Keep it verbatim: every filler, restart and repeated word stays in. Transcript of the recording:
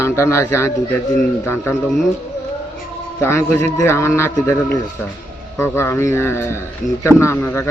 ধান টান আছে, আমি দুইটা দিন ধান টান দমু। তো আমি কইছি যে আমার নাতিদের দিয়েছে, আমি নিতাম না আপনারা।